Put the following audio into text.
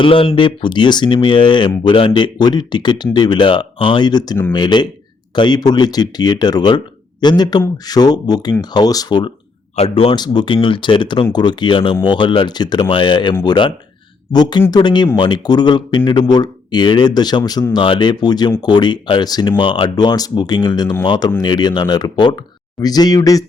മോഹൻലാലിന്റെ പുതിയ സിനിമയായ എമ്പുരാന്റെ ഒരു ടിക്കറ്റിന്റെ വില 1000-ത്തിനും മേലെ. കൈപൊള്ളിച്ച് തിയേറ്ററുകൾ. എന്നിട്ടും show booking house full. Advance ബുക്കിംഗിൽ ചരിത്രം കുറിക്കുകയാണ് മോഹൻലാൽ ചിത്രമായ എമ്പുരാൻ. ബുക്കിംഗ് തുടങ്ങി മണിക്കൂറുകൾ പിന്നിടുമ്പോൾ 7.40 കോടി സിനിമ അഡ്വാൻസ് ബുക്കിംഗിൽ നിന്ന് മാത്രം നേടിയെന്നാണ് റിപ്പോർട്ട്. വിജയിയുടെ